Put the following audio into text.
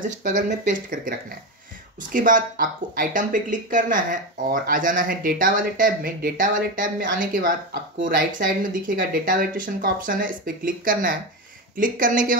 Just बगल में paste करके रखना है। उसके बाद आपको आइटम पे क्लिक करना है और आ जाना है डेटा वाले टैब में। डेटा वाले टैब में आने के बाद आपको राइट साइड में दिखेगा डेटा वैलिडेशन का ऑप्शन है, इस पर क्लिक करना है। क्लिक करने के